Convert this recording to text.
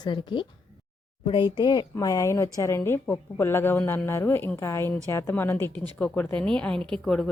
సరికి. ఇప్పుడైతే మా ఆయన వచ్చారండి. పప్పు పుల్లగా ఉందన్నారు. ఇంకా ఆయన చేత మనం తిట్టించుకోకూడదని ఆయనకి కోడిగుడ్డు.